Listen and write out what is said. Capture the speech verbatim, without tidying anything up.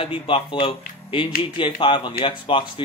B Buffalo in G T A five on the Xbox three.